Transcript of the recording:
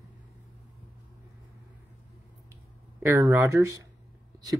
Aaron Rodgers,